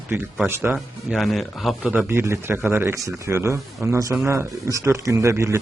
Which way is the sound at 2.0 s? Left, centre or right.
Right.